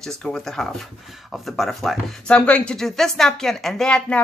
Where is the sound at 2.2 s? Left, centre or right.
Centre.